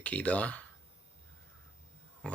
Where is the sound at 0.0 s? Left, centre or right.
Left.